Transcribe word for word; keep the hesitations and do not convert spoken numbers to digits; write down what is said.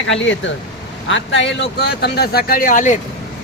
खाली येतं. आता हे लोक समजा सकाळी आलेत.